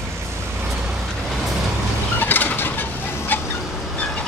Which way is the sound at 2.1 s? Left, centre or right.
Left.